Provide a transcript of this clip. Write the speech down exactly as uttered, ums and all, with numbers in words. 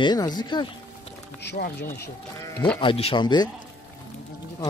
Не, наздикай. Мо ай Душанбе.